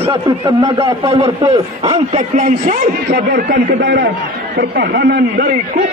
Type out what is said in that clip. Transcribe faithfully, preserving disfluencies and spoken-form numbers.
Satu tenaga powerful, angkat langsung, sodorkan ke daerah pertahanan dari.